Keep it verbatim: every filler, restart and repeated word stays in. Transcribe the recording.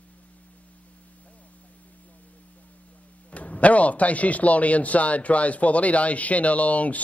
They're off. Taishi's on the inside tries for the lead. Aishina along.